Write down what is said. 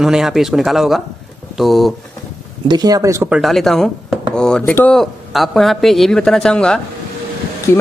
उन्होंने यहाँ पे इसको निकाला होगा। तो देखिए यहाँ पर इसको पलटा लेता हूँ। और तो आपको यहाँ पे ये भी बताना चाहूँगा कि।